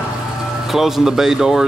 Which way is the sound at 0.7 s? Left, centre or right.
Centre.